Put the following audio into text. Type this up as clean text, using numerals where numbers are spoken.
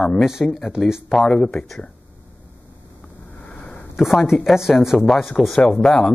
Are missing at least part of the picture. To find the essence of bicycle self-balance,